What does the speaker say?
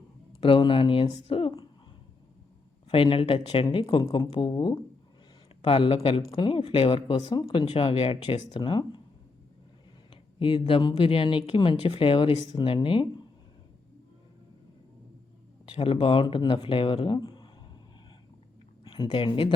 Brown ఆనియన్స్తో final touch అండి. కుంకుమ పువ్వు పాలలో కలుపుకుని ఫ్లేవర్ కోసం కొంచెం అవి యాడ్ చేస్తున్నాం. ఈ దమ్ బిర్యానీకి మంచి ఫ్లేవర్ ఇస్తుందండి, చాలా బాగుంటుంది ఆ ఫ్లేవరు. అంతే అండి.